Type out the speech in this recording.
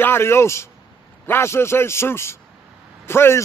Adios. Gracias, Jesus. Praise.